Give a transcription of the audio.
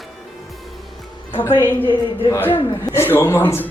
Kafayı ince indirebilecek misin? İşte o mantık.